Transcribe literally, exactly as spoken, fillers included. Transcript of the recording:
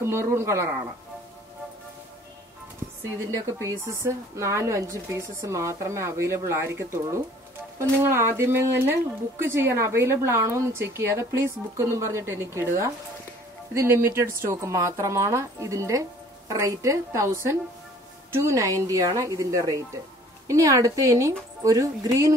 Maroon കളറാണ്. ഇതിന്റെയൊക്കെ pieces നാലും അഞ്ചും പീസസ് മാത്രമേ അവൈലബിൾ ആയിരിക്കത്തുള്ളൂ. അപ്പം നിങ്ങൾ ആദ്യമേ തന്നെ ബുക്ക് ചെയ്യാൻ അവൈലബിൾ ആണോ എന്ന് ചെക്ക് ചെയ്യാതെ പ്ലീസ് ബുക്ക് എന്നും പറഞ്ഞിട്ട് എനിക്കിടുക. ഇത് ലിമിറ്റഡ് സ്റ്റോക്ക് മാത്രമാണ്. ഇതിന്റെ rate thousand two ninety ആണ് ഇതിന്റെ റേറ്റ്. ഇനി അടുത്ത ഇനി ഒരു ഗ്രീൻ.